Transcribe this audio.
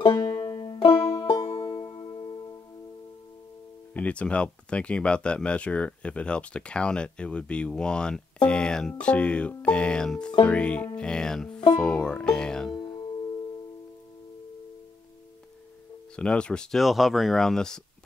If you need some help thinking about that measure, if it helps to count it, it would be 1 and 2 and 3 and 4 and. So notice we're still hovering around this